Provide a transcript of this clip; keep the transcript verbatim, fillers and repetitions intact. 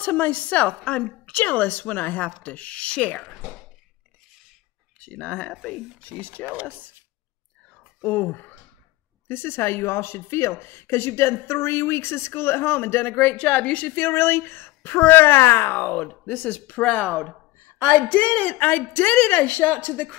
To myself. I'm jealous when I have to share. She's not happy. She's jealous. Oh, this is how you all should feel, 'cause you've done three weeks of school at home and done a great job. You should feel really proud. This is proud. I did it. I did it. I shout to the